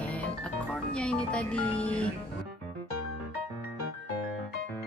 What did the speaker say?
Acornnya ini tadi.